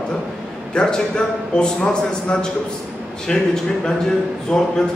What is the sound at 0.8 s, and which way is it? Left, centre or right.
A man's voice, centre.